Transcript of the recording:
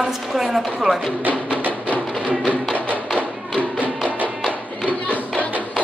Z pokolenia na pokolenie.